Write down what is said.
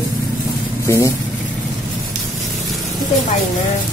Sini. Itu yang Paina.